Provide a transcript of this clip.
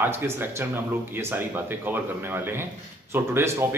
आज के इस लेक्चर में हम लोग ये सारी बातें कवर करने वाले हैं। So today's topic.